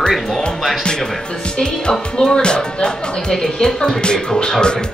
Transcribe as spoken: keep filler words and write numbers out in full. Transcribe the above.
Very long-lasting event. The state of Florida will definitely take a hit from. Of course, Hurricane.